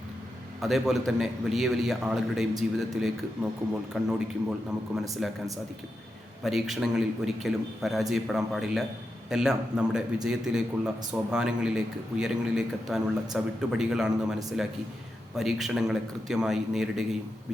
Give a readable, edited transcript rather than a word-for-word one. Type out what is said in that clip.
അതേപോലെ തന്നെ വലിയ വലിയ ആളുകളുടെയും ജീവിതത്തിലേക്ക് നോക്കുമ്പോൾ, കണ്ണോടിക്കുമ്പോൾ നമുക്ക് മനസ്സിലാക്കാൻ സാധിക്കും, പരീക്ഷണങ്ങളിൽ ഒരിക്കലും പരാജയപ്പെടാൻ പാടില്ല. എല്ലാം നമ്മുടെ വിജയത്തിലേക്കുള്ള സോപാനങ്ങളിലേക്ക്, ഉയരങ്ങളിലേക്ക് എത്താനുള്ള ചവിട്ടുപടികളാണെന്ന് മനസ്സിലാക്കി പരീക്ഷണങ്ങളെ കൃത്യമായി നേരിടുകയും.